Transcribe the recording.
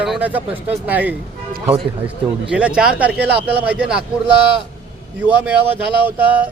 ठरवण्याचा प्रश्नच नाही. हो, ते आहेच तेवढी. गेल्या 4 तारखेला आपल्याला माहिती आहे, नागपूरला युवा मेळावा झाला होता.